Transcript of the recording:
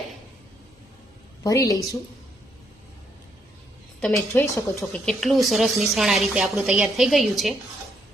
ભરી લઈશું. તમે જોઈ શકો છો કે કેટલું સરસ મિશ્રણ આ રીતે આપણું તૈયાર થઈ ગયું છે.